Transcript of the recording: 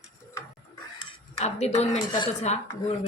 अगदी 2 मिनिटातच हा गूळ.